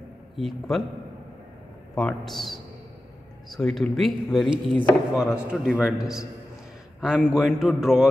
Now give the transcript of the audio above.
Equal parts. So it will be very easy for us to divide this. I am going to draw